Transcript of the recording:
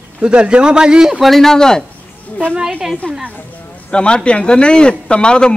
તું જલજે માં પાછી પડી ના જાય. તમારી ટેન્શન ના લો. તમારે ટેન્શન નહીં, તમારો તો.